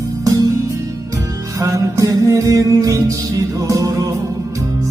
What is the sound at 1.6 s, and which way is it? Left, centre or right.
Music, right.